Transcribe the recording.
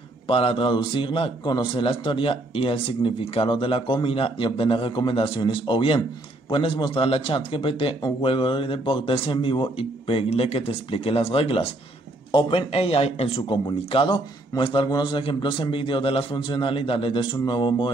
Para traducirla, conocer la historia y el significado de la comida y obtener recomendaciones, o bien puedes mostrarle a ChatGPT un juego de deportes en vivo y pedirle que te explique las reglas. OpenAI en su comunicado muestra algunos ejemplos en video de las funcionalidades de su nuevo modelo.